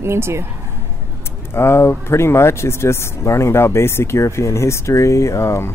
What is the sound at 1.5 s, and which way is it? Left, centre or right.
Speech, left.